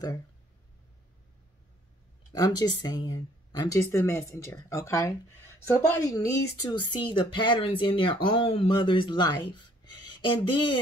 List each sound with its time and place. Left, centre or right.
2.3 s speech: centre